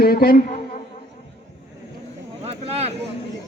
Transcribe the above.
Kon.